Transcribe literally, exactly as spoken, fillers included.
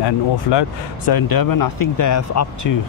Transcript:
And offload. So in Durban, I think they have up to